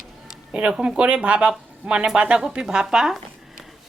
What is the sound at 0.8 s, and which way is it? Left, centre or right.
A woman's voice, right.